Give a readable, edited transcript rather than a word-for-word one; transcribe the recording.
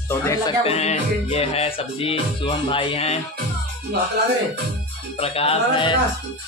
तो देख सकते हैं ये है सब्जी, शुभम भाई हैं, प्रकाश है।